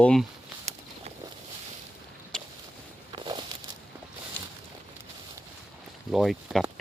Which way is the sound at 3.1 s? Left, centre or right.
Right.